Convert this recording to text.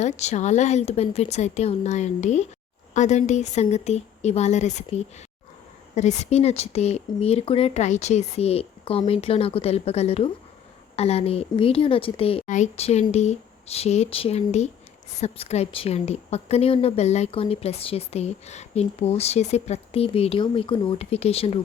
చాలా health benefits అయితే ఉన్నాయండి. అదండి సంగతి ఇవాళ రెసిపీ. రెసిపీ నచ్చితే మీరు కూడా ట్రై చేసి కామెంట్లో నాకు తెలుపగలరు. అలానే వీడియో నచ్చితే లైక్ చేయండి, షేర్ చేయండి, సబ్స్క్రైబ్ చేయండి. పక్కనే ఉన్న బెల్ ఐకాన్ని ప్రెస్ చేస్తే నేను పోస్ట్ చేసే ప్రతి వీడియో మీకు నోటిఫికేషన్.